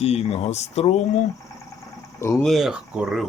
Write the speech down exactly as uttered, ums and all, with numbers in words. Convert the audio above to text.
Постійного струму, легко.